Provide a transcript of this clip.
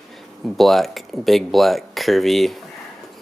Black, big black, curvy.